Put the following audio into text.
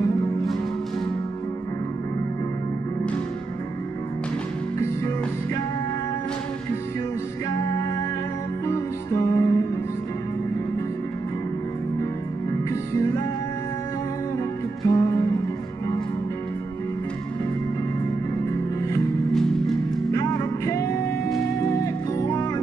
'Cause you're a sky, 'cause you're a sky full of stars. 'Cause you light up the path. I don't care, go on.